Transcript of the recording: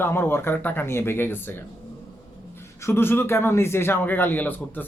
আমার ওয়ার্কারের টাকা নিয়ে বেগে গেছে। শুধু শুধু কেন নিচে এসে আমাকে গালিগালাজ করতেছে?